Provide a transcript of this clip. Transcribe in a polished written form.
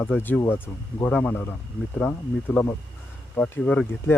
माझा जीव वाचव. घोडा म्हणाला, मित्रा, मी तुला पाठीवर घेतले.